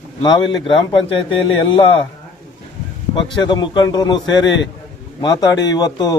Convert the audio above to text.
ನಾವಿಲ್ಲಿ ಗ್ರಾಮ ಪಂಚಾಯಿತಿಯಲ್ಲಿ ಎಲ್ಲ ಪಕ್ಷದ ಮುಖಂಡರು ಸೇರಿ ಮಾತಾಡಿ ಇವತ್ತು.